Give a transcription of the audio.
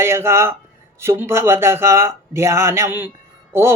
ശുംഭവധഃ ധ്യാനം. ഓം.